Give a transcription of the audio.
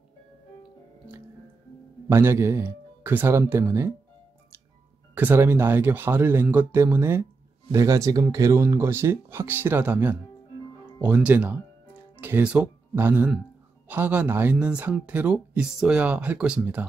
만약에 그 사람 때문에, 그 사람이 나에게 화를 낸 것 때문에 내가 지금 괴로운 것이 확실하다면 언제나 계속 나는 화가 나 있는 상태로 있어야 할 것입니다.